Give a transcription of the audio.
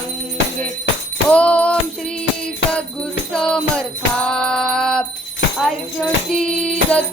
ओम Shri सद्गुरु समर्था. ज्योती.